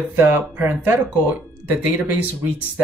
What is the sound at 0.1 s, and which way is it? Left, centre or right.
Speech, right.